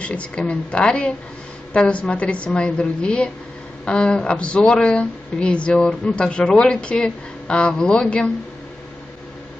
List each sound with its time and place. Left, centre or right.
0.0 s a woman's voice: centre